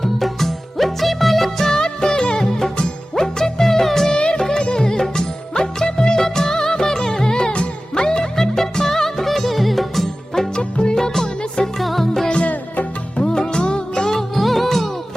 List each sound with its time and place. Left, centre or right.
0.0 s music: centre
1.6 s music: left
4.4 s music: left
5.0 s music of bollywood: centre
7.9 s music: left
8.4 s music: centre
10.5 s music: left
10.9 s music: centre
11.8 s music: centre
13.2 s music: left
14.3 s music: centre